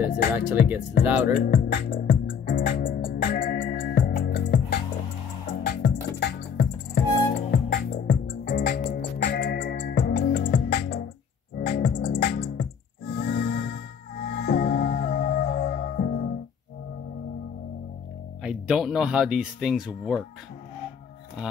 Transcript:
It actually gets louder. I don't know how these things work.